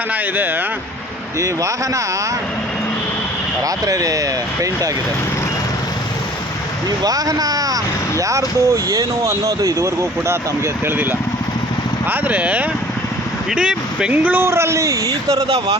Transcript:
ವಾಹನ ಇದೆ. ಈ ವಾಹನ ರಾತ್ರಿ ಪೇಂಟ್ ಆಗಿದೆ. ಈ ವಾಹನ ಯಾರ್ದು, ಏನು ಅನ್ನೋದು ಇದುವರೆಗೂ ಕೂಡ ತಮಗೆ ತಿಳಿದಿಲ್ಲ. ಆದರೆ ಇಡೀ ಬೆಂಗಳೂರಲ್ಲಿ ಈ ಥರದ ವಾಹನ.